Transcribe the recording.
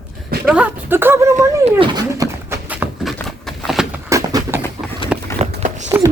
Rahat tutdu. Kabinoma nə edirsən?